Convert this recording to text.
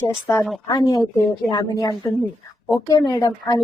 చేస్తాను అని అయితే యామిని అంటుంది. ఓకే మేడం అని.